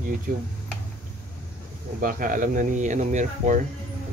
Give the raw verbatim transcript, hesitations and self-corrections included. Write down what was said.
YouTube. O baka alam na ni ano, Mir four.